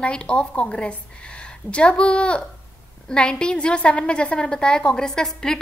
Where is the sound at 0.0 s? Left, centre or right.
Left.